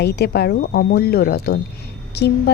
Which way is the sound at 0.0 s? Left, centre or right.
Left.